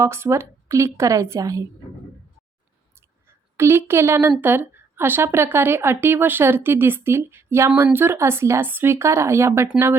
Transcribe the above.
बॉक्सवर click करायचे आहे. Click केल्यानंतर अशा प्रकारे अटी व शर्ती दिसतील. या मंजूर असल्यास स्वीकारा या बटनावर.